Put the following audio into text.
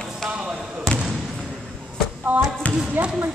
It sounded like a coach. Oh, he definitely.